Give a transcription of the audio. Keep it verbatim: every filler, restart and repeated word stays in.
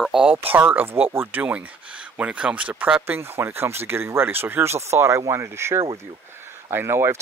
All part of what we're doing when it comes to prepping, when it comes to getting ready. So here's a thought I wanted to share with you. I know I've